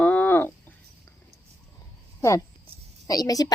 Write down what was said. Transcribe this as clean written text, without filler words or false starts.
ง เพื่อน อีแม่สิไป